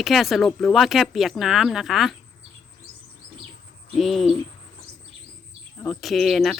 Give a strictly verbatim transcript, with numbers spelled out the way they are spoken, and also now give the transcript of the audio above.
แค่สลบหรือว่าแค่เปียกน้ำนะคะ นี่ โอเคนะคะ